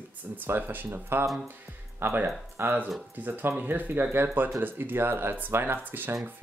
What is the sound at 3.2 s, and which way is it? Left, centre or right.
Speech, right.